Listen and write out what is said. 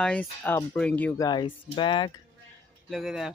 Guys, I'll bring you guys back. Look at that.